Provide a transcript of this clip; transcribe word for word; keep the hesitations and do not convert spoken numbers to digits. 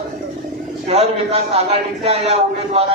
शहर विकास आघाडीच्या या उमेदवारांनी.